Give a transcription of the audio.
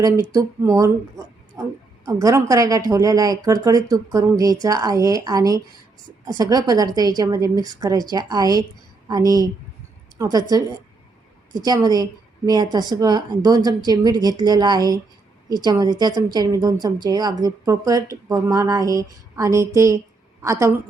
मी तूप मोहन गरम करायला ठेवलेलं आहे. कडकडीत तूप करून घ्यायचं आहे आणि सगळे पदार्थ याच्यामध्ये मिक्स करायचे आहेत. आणि आता त्याच्यामध्ये मी आता सगळं 2 चमचे मीठ घेतलेलं आहे याच्यामध्ये. त्या चमच्याने मी 2 चमचे, अगदी प्रॉपर प्रमाण आहे. आणि ते आता.